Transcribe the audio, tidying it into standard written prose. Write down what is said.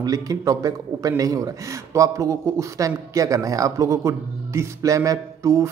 लेकिन talkback open नहीं हो रहा है। तो आप लोगों को उस टाइम क्या करना है, आप लोगों को डिस्प्ले में 2